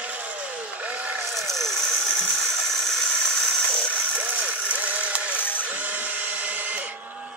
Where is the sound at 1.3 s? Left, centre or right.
Centre.